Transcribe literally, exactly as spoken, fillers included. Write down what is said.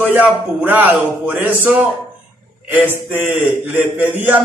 Estoy apurado, por eso este, le pedí a